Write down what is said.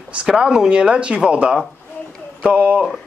Z kranu nie leci woda, to